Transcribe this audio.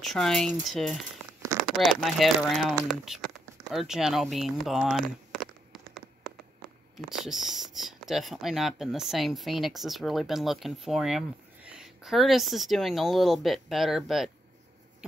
Trying to wrap my head around Argento being gone. It's just definitely not been the same. Phoenix has really been looking for him. Curtis is doing a little bit better, but